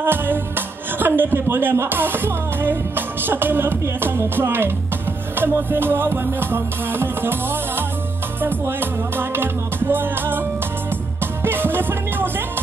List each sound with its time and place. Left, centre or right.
0.0 s speech: right
8.4 s music: right
11.4 s music: right